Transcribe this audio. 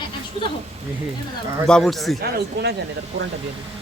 বাবুর্চি। না, ওই কোনা জানে তার কোরআনটা দিয়ে।